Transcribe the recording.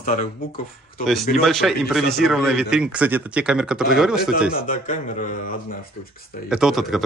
Старых буков. То есть небольшая импровизированная витрина. Кстати, это те камеры, которые ты говорил, что у тебя есть? Одна, да, камера, одна штучка стоит. Это вот эта, которая